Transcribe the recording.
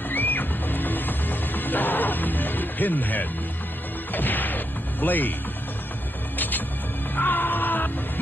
Pinhead. Blade.